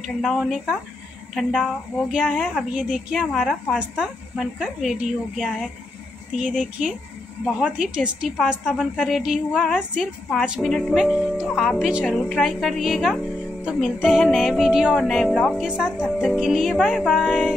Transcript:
ठंडा होने का। ठंडा हो गया है। अब ये देखिए हमारा पास्ता बनकर रेडी हो गया है। तो ये देखिए बहुत ही टेस्टी पास्ता बनकर रेडी हुआ है सिर्फ 5 मिनट में। तो आप भी ज़रूर ट्राई करिएगा। तो मिलते हैं नए वीडियो और नए ब्लॉग के साथ, तब तक के लिए बाय बाय।